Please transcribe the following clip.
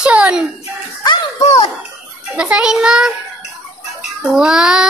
Ambot! Basahin mo. Wow!